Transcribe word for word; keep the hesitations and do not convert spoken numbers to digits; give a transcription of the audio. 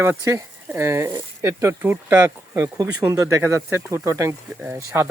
পাচ্ছি এর তো ঠোঁটটা খুবই সুন্দর দেখা যাচ্ছে, ঠোঁট অনেক সাদা।